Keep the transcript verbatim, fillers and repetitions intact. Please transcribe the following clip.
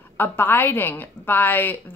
Abiding by